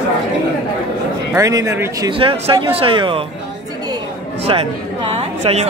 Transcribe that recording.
Hi, Nina Ricci. Saan yung sa'yo? Sige. Saan? Ha? Saan yung